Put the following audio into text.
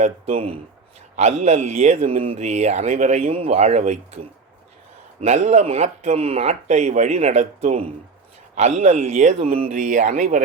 நடத்தும், அல்லல் ஏதுமின்றி அனைவரையும் வாழ வைக்கும். நல்ல மாற்றம் நாட்டை வழி நடத்தும், அல்லல் ஏதுமின்றி அனைவரை.